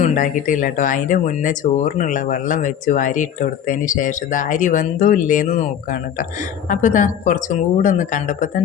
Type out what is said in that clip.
ഉണ്ടാക്കിയിട്ടില്ല കേട്ടോ. അതിന്റെ മുന്നേ ചോറിനുള്ള വെള്ളം വെച്ചു അരി ഇട്ട് കൊടുത്തതിന് ശേഷം ഇതാ അരി വെന്തോ ഇല്ലേന്ന് നോക്കുകയാണ് കേട്ടോ. അപ്പോൾ ഇതാ കുറച്ചും കൂടെ ഒന്ന് കണ്ടപ്പോൾ തന്നെ.